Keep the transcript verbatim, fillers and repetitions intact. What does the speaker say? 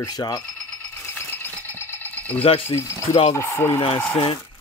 Shop. It was actually two dollars and forty-nine cents.